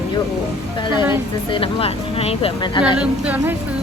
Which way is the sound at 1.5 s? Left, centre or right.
Centre.